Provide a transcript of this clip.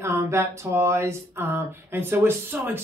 baptized. And so we're so excited.